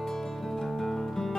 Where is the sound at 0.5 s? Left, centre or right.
Centre.